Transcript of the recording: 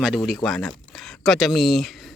มาดูดีกว่านะครับ ก็จะมี